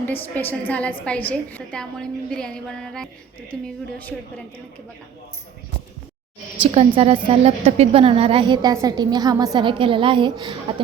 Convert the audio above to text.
Special झालाच पाहिजे, तर त्यामुळे मी बिर्याणी बनवणार आहे. तर तुम्ही व्हिडिओ शेवटपर्यंत नक्की बघा. चिकनचा रस्सा लपतपीत बनवणार आहे, त्यासाठी मी हा मसाला केलेला आहे. आता.